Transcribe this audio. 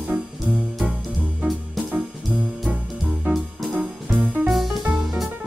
(no speech)